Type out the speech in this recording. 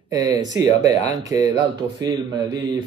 Sì, vabbè, anche l'altro film lì,